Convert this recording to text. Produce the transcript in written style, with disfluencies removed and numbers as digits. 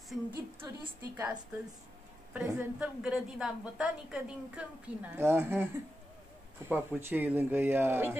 Sunt ghid turistic astăzi. Prezentăm grădina botanică din Câmpina. Aha. Cu papucei lângă ea. Uite.